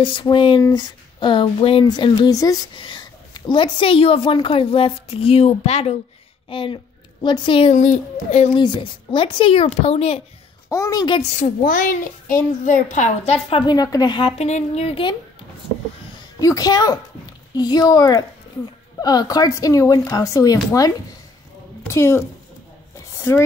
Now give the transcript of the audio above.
This wins, wins, and loses. Let's say you have one card left, you battle, and let's say it loses. Let's say your opponent only gets one in their pile. That's probably not going to happen in your game. You count your cards in your win pile. So we have 1, 2, 3.